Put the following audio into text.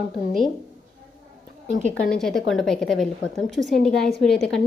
ఉంటుంది. ఇంక ఇక్కడ నుంచి అయితే కొండపైకి అయితే వెళ్ళిపోతాం. చూసేయండి గాయస్, వీడియో అయితే.